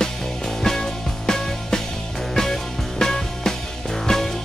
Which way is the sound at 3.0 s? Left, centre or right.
Centre.